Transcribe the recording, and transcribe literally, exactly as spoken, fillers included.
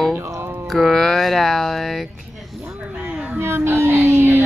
Good, Alec. Yummy.